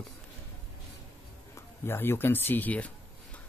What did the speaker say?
Yeah, you can see here.